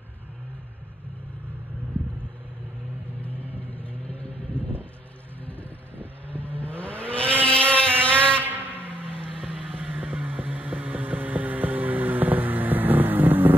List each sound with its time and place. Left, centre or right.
3.3 s vehicle: right
3.7 s vehicle: left
7.4 s motorboat: left
8.4 s a sound: right
9.0 s vehicle: left
9.5 s vehicle: right